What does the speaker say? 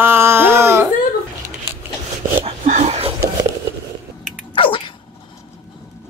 Whatever you said.